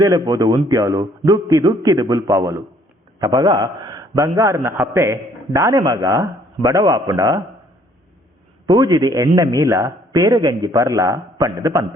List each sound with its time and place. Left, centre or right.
0.0 s a man's voice: centre
8.6 s a man's voice: centre